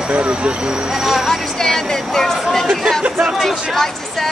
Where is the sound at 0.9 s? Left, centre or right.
Centre.